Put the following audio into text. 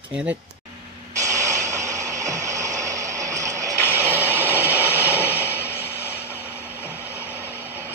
Can it?